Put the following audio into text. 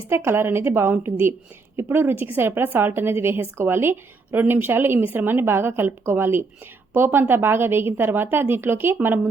Colour అనేది బాగుంటుంది. ఇప్పుడు రుచికి సరిపడా సాల్ట్ అనేది వేసేసుకోవాలి. 2 నిమిషాలు ఈ మిశ్రమాన్ని బాగా కలుపుకోవాలి. పోపు అంతా బాగా వేగిన తర్వాత దీంట్లోకి మనం